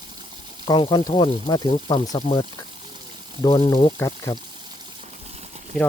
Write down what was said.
กล่อง control มาถึงปั๊ม submerse โดนหนูกัดครับ พี่น้อง